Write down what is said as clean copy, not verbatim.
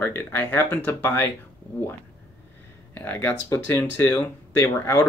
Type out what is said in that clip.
Target. I happened to buy one. I got Splatoon 2. They were out